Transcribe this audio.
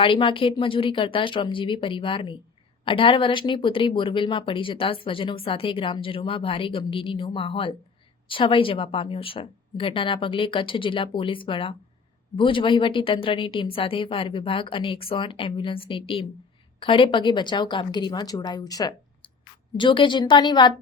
વાડીમાં ખેતમજૂરી કરતા શ્રમજીવી પરિવારની 18 વર્ષની પુત્રી બોરવેલમાં પડી જતા સ્વજનો સાથે ગ્રામજનોમાં ભારે ગમગીનીનો માહોલ છવાઈ જવા પામ્યો છે. ઘટનાના પગલે કચ્છ જિલ્લા પોલીસ વડા, ભુજ વહીવટી તંત્રની ટીમ સાથે ફાયર વિભાગ અને 108 એમ્બ્યુલન્સની ટીમ ખડે પગે બચાવ કામગીરીમાં જોડાયું છે. જો કે ચિંતાની વાત.